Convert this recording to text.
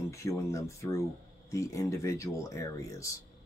Queuing them through the individual areas.